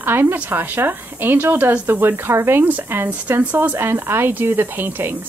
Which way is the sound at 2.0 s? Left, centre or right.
Right.